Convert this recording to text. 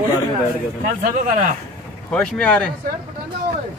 होश में आ रहे हैं।